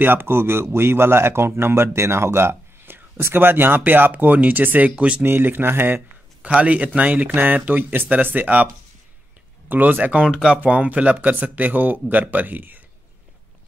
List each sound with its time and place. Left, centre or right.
0.0 s speech: right
5.2 s speech: right
6.4 s speech: right
9.7 s speech: right
10.3 s speech: centre
10.6 s speech: right